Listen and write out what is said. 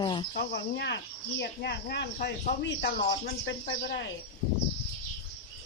เขาก็ยากเวียกยากงานเขามีตลอดมันเป็นไปบ่ได้